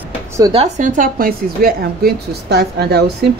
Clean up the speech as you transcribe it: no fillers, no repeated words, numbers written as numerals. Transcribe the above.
So that center point is where I'm going to start, and I will simply